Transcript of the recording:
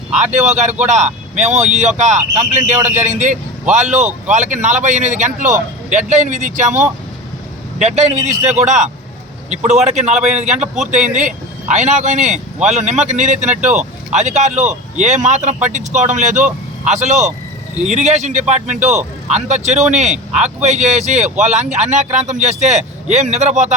RDO గారికి కూడా మేము ఈ యొక్క కంప్లైంట్ ఇవ్వడం జరిగింది. వాళ్ళకి 48 గంటలు డెడ్ లైన్ విధించాము. డెడ్ లైన్ విధిస్తే కూడా ఇప్పుడు వరకు 48 గంటలు పూర్తయింది. అయినా కానీ వాళ్ళు నిమ్మకి నీరెత్తినట్టు అధికారులు ఏ మాత్రం పట్టించుకోవడం లేదు. అసలు ఇరిగేషన్ డిపార్ట్మెంటు అంత చెరువుని ఆక్యుపై చేసి వాళ్ళు అన్యాక్రాంతం చేస్తే ఏం నిద్రపోతారు?